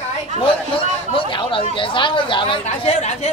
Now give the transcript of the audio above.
Nước nhậu rồi chạy sáng tới giờ này. Đợi xíu, đợi xíu.